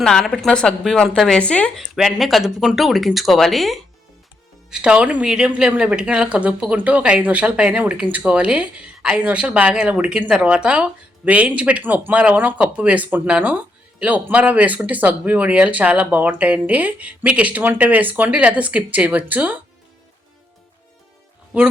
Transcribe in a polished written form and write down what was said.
నానబెట్టుకున్న సగ్గుబియ్యం అంతా వేసి వెంటనే కదుపుకుంటూ ఉడికించుకోవాలి. స్టవ్ని మీడియం ఫ్లేమ్లో పెట్టుకుని ఇలా కదుపుకుంటూ ఒక 5 నిమిషాల పైనే ఉడికించుకోవాలి. 5 నిమిషాలు బాగా ఇలా ఉడికిన తర్వాత వేయించి పెట్టుకున్న ఉప్మా రవ్వను ఒక కప్పు వేసుకుంటున్నాను. ఇలా ఉప్మా రవ్వ వేసుకుంటే సగ్గుబియ్యం వడియాలు చాలా బాగుంటాయండి. మీకు ఇష్టం ఉంటే వేసుకోండి, లేకపోతే స్కిప్ చేయవచ్చు.